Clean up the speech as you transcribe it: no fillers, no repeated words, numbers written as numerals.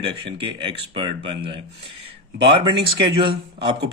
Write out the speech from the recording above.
Reduction के expert बन जाएं। बार बेंडिंग स्केड्यूल आपको।